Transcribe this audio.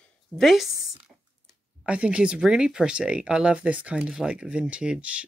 This, I think, is really pretty. I love this kind of like vintage